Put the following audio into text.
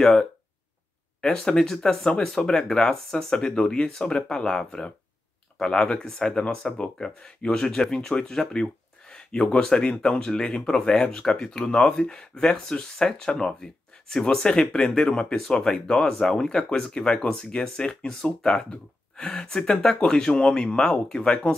Esta meditação é sobre a graça, a sabedoria e sobre a palavra. A palavra que sai da nossa boca. E hoje é dia 28 de abril. E eu gostaria então de ler em Provérbios, capítulo 9, versos 7 a 9. Se você repreender uma pessoa vaidosa, a única coisa que vai conseguir é ser insultado. Se tentar corrigir um homem mau, o que vai